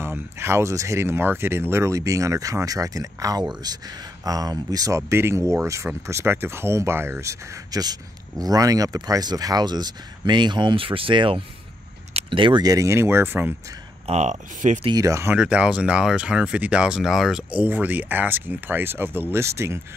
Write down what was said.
Houses hitting the market and literally being under contract in hours. We saw bidding wars from prospective home buyers just running up the prices of houses. Many homes for sale, they were getting anywhere from $50,000 to $100,000, $150,000 over the asking price of the listing.